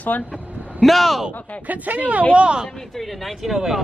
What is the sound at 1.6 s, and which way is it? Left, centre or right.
Speech, right.